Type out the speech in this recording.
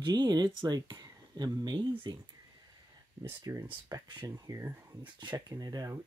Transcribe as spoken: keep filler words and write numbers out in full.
And it's like amazing. Mister Inspection here, he's checking it out.